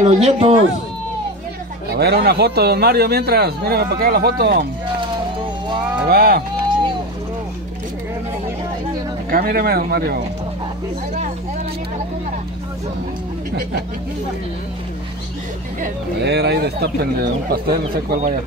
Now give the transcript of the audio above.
Los nietos. A ver, una foto, don Mario, mientras. Mírame para acá la foto. Ahí va. Acá míreme, don Mario. A ver, ahí destápenle un pastel, no sé cuál vaya.